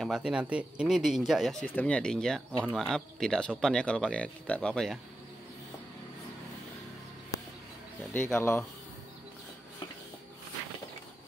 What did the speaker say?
Yang pasti nanti ini diinjak ya, sistemnya diinjak. Mohon maaf tidak sopan ya kalau pakai kita apa-apa ya. Jadi kalau